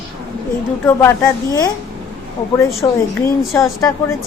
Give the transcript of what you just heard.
এই দুটো বাটা দিয়ে ওপরে গ্রিন সসটা করেছি।